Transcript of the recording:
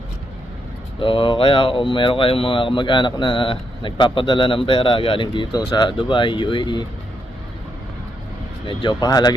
So kaya kung meron kayong mga kamag-anak na nagpapadala ng pera galing dito sa Dubai, UAE, medyo pahalaga.